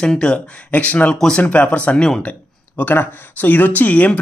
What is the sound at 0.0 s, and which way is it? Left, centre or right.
Speech, centre.